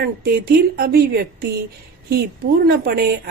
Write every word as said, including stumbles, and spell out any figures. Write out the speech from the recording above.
तेथील अभिव्यक्ती ही पूर्णपणे.